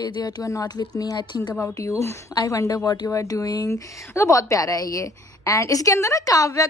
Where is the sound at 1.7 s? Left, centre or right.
Left.